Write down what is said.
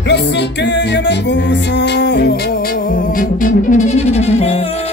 Lazo que ella me puso.